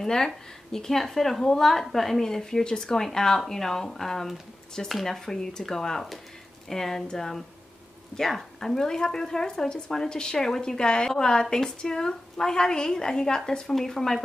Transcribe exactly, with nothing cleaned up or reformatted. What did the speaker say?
In there. You can't fit a whole lot, but I mean, if you're just going out, you know, um, it's just enough for you to go out. And um, yeah, I'm really happy with her, so I just wanted to share it with you guys. Uh, thanks to my hubby that he got this for me for my